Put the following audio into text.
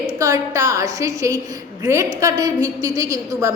কার্ডটা আসে, সেই গ্রেড কার্ডের ভিত্তিতে কিন্তু বা।